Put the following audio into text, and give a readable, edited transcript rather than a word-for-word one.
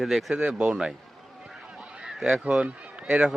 দেখছে যে বউ নাই। তো এখন এরকম।